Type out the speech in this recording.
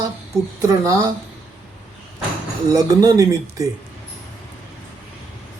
પુત્રના લગ્ન નિમિત્તે.